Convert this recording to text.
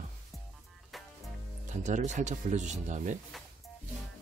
단자를 살짝 벌려주신 다음에.